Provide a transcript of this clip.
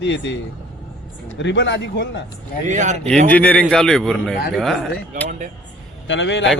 येते रिबन आधी खोल ना. इंजिनिअरिंग चालू आहे पूर्ण एकदम, हा? त्याला वेळ. काय?